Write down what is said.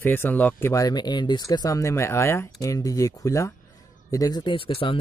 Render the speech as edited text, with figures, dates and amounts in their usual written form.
Face unlock के बारे में। एंड इसके सामने मैं आया एंड ये खुला, ये देख सकते हैं इसके सामने।